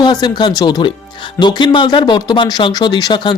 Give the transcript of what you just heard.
হাসেম খান চৌধুরী। দক্ষিণ মালদার বর্তমান সাংসদ ঈশা খান।